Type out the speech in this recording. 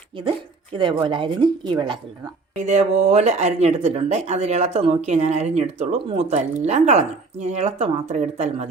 ഇത് ഇതേപോലെ അരിഞ്ഞ് ഈ വെള്ളത്തിലിടണം. ഇതേപോലെ അരിഞ്ഞെടുത്തിട്ടുണ്ട്. അതിൽ ഇളത്ത നോക്കിയാൽ ഞാൻ അരിഞ്ഞെടുത്തുള്ളൂ, മൂത്തെല്ലാം കളഞ്ഞു. ഇങ്ങനെ ഇളത്ത മാത്രം എടുത്താൽ മതി.